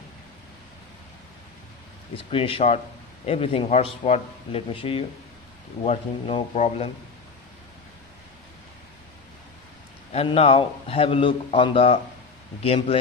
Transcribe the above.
Screenshot, everything, hotspot, let me show you, working, no problem. And now have a look on the gameplay.